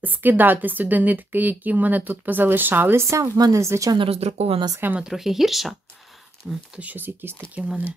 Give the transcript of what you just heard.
Скидати сюди нитки, які в мене тут позалишалися. В мене, звичайно, роздрукована схема трохи гірша. Тут щось якісь такі в мене.